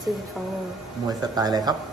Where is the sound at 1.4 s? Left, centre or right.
Centre.